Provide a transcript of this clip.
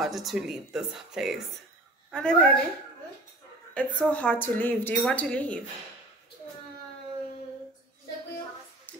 Hard to leave this place. I know, baby. It's so hard to leave. Do you want to leave?